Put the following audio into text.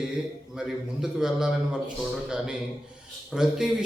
మరి ముందుకు వెళ్ళాలని వాళ్ళు చూడరు. కానీ ప్రతి